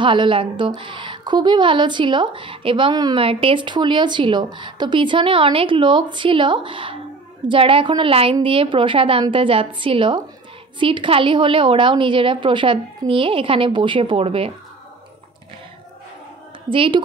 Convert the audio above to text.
ভালো লাগতো, খুবই ভালো ছিল এবং টেস্টফুলিও ছিল। তো পিছনে অনেক লোক ছিল যারা এখনও লাইন দিয়ে প্রসাদ আনতে যাচ্ছিল। সিট খালি হলে ওরাও নিজেরা প্রসাদ নিয়ে এখানে বসে পড়বে। যেইটুকু।